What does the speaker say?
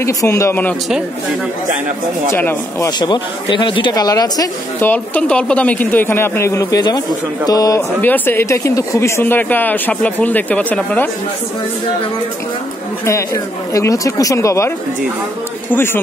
কি ফোম দেওয়া মনে হচ্ছে, China foam, China washable. তো এখানে দুইটা কালার আছে, তো অত্যন্ত অল্প দামে কিন্তু এখানে আপনারা এগুলো পেয়ে যাবেন। তো ভিউয়ার্স, এটা কিন্তু খুবই সুন্দর একটা শাপলা ফুল দেখতে পাচ্ছেন আপনারা। হ্যাঁ, এগুলো হচ্ছে কুশন কভার। জি জি, খুবই সুন্দর।